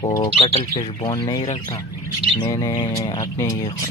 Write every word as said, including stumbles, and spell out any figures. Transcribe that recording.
वो cuttle fish bone नहीं रखता। मैंने अपने ही।